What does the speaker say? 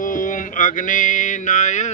ॐ अग्ने।